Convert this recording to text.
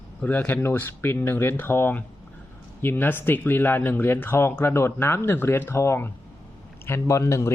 เรือแคนูสปรินต์1เหรียญทอง ยิมนาสติกลีลา1เหรียญทอง กระโดดน้ำ1เหรียญทอง แฮนด์บอล1